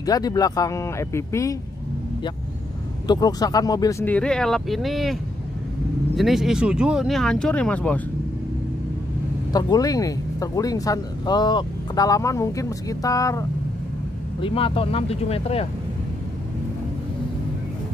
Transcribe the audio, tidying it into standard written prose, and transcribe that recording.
Di belakang EPP. Ya. Untuk kerusakan mobil sendiri, elep ini jenis Isuzu ini hancur nih Mas Bos. Terguling nih, terguling kedalaman mungkin sekitar 5 atau 6-7 meter ya.